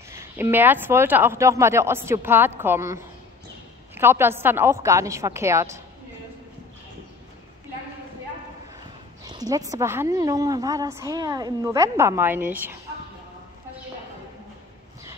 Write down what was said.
Im März wollte auch doch mal der Osteopath kommen. Ich glaube, das ist dann auch gar nicht verkehrt. Wie lange ist das her? Die letzte Behandlung, wann war das her? Im November, meine ich.